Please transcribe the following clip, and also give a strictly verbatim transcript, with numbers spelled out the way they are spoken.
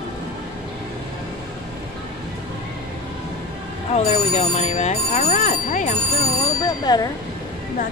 Oh, there we go, money back. All right. Hey, I'm feeling a little bit better about